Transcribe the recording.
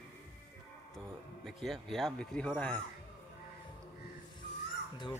तो देखिए भैया बिक्री हो रहा है। धूप।